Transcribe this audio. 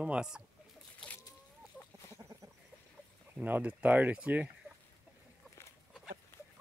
No máximo. Final de tarde aqui.